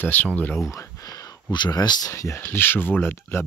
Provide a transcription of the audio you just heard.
De là où je reste. Il y a les chevaux là.